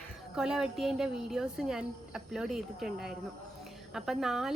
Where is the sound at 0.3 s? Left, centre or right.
Centre.